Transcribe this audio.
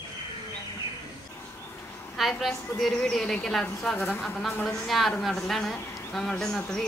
Hi friends, പുതിയൊരു വീഡിയോയിലേക്ക് എല്ലാവർക്കും സ്വാഗതം. അപ്പം നമ്മളിന്ന് ഞാറുനടലാണ് നമ്മളുടെ ഇന്നത്തെ.